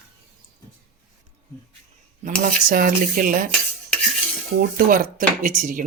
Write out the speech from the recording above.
നമ്മൾ അച്ചാറിലേക്കുള്ള കൂട്ട് വറുത്ത് വെച്ചിരിക്കണം.